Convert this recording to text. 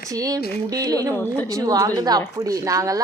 முடியலன்னு மூச்சு வாங்குது அப்படி. நாங்கெல்லாம்.